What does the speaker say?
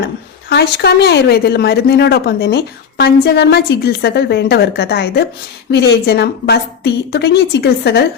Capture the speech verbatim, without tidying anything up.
ആയുഷ്കാമി ആയുർവേദത്തിൽ മരുന്നിനോടൊപ്പം തന്നെ പഞ്ചകർമ്മ ചികിത്സകൾ വേണ്ടവർക്ക്, അതായത് വിരേചനം, ബസ്തി തുടങ്ങിയ ചികിത്സകൾ.